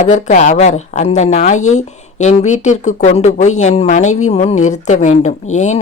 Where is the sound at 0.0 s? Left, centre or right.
Left.